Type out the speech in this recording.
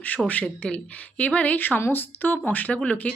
সর্ষের তেল। এবারে সমস্ত মশলাগুলোকে